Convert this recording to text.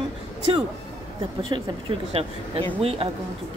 To the Patrice and Patrika Show, and we are going to